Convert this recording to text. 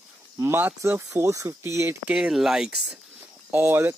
मात्र 458 के लाइक्स और।